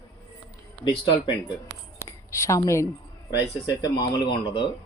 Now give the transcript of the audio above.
Digital print. షామ్లిన్. Prices అయితే మామూలుగా ఉండదు.